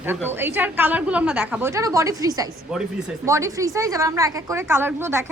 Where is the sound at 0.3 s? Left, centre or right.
Centre.